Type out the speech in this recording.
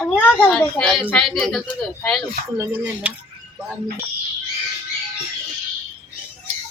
আমিও খেলতে। খাই। স্কুলে গেলে না।